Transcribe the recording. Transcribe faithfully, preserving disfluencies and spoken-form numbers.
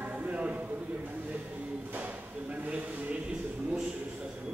Ναι, όχι, η Γερμανία έχει, η Γερμανία έχει, έχει θεσμούς σταθερούς.